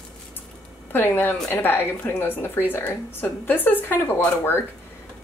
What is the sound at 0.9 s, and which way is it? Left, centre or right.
Speech, left.